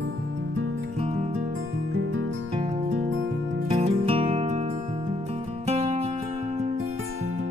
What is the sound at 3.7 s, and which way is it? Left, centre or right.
Music, right.